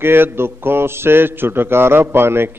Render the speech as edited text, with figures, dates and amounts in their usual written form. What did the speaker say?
के दुखों से छुटकारा पाने।